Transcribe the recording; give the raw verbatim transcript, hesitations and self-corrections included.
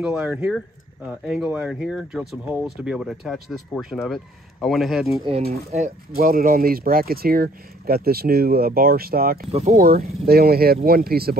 Angle iron here, uh, angle iron here, drilled some holes to be able to attach this portion of it. I went ahead and, and welded on these brackets here, got this new uh, bar stock. Before, they only had one piece of